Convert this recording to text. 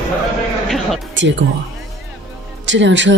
太好了。结果，这辆车。